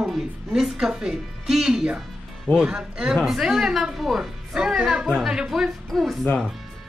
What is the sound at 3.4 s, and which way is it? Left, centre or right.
A woman's voice, centre.